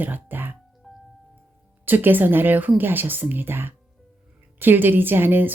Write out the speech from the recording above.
들었다. 주께서 나를 훈계하셨습니다. 길들이지 않은.